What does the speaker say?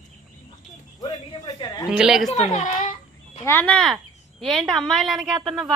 ఇంగులేగుస్తుంది. ఏనా ఏంటి అమ్మాయిలు వెనకేస్తున్నా?